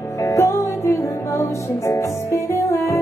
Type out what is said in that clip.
Going through the motions and spinning.